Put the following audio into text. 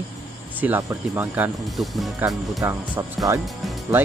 sila pertimbangkan untuk menekan butang subscribe, like.